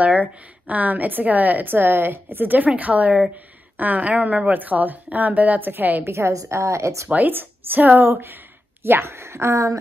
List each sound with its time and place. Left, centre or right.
0.0 s a woman's voice: right
6.0 s a woman's voice: right
7.1 s a woman's voice: right
7.3 s a woman's voice: right
8.1 s a woman's voice: right